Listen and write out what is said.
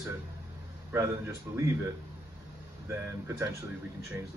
It rather than just believe it, then potentially we can change the